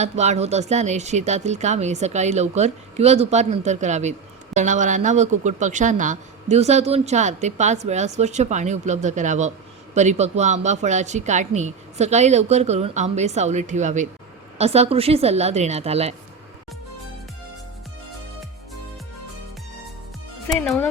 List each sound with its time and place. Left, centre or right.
0.0 s a woman's voice: centre
20.5 s speech: centre